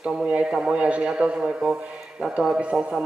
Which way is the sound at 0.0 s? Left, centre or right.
Centre.